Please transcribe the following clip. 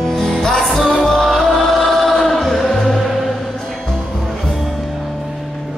That's the wonder.